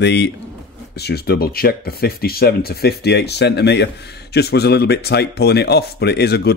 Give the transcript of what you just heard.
Let's just double check, the 57 to 58 centimetre just was a little bit tight pulling it off, but it is a good